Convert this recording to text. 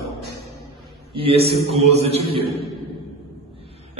E esse closet aqui.